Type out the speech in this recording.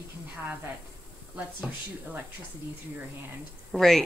You can have that lets you shoot electricity through your hand. Right.